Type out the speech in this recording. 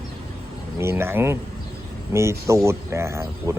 มีหนัง มีตูดนะฮะพูด